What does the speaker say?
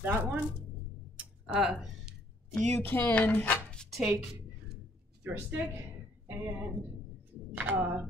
That one. You can take your stick and